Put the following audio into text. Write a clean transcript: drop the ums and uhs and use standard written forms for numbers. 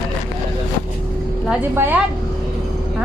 Lajim bayad?